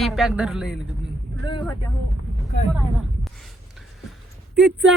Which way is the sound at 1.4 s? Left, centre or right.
Centre.